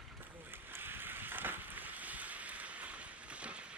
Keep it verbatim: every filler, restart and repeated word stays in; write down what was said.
(no speech)